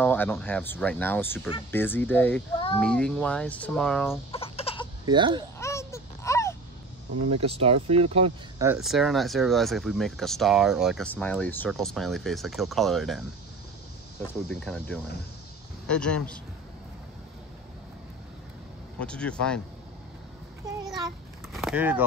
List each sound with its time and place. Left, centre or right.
0.0 s speech: centre
4.3 s chicken: centre
5.0 s speech: centre
5.6 s a sound: centre
7.2 s speech: right
8.6 s speech: centre
14.2 s speech: centre
18.9 s speech: centre
21.5 s a sound: centre